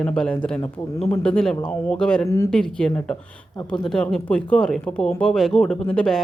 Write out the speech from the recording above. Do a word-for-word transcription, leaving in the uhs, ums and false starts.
ബലേന്ദ്രൻ. അപ്പോൾ ഒന്നും മിണ്ടുന്നില്ല, അവളാകെ വരണ്ടിരിക്കുകയാണ് കേട്ടോ. അപ്പോൾ എന്നിട്ട് ഇറങ്ങി പോയിക്കോ പറയും. അപ്പോൾ പോകുമ്പോൾ വേഗം ഓടും. അപ്പോൾ നിന്റെ ബാഗ്.